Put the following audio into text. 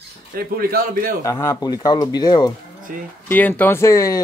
He publicado los videos. Ajá, publicado los videos. Sí. Y entonces.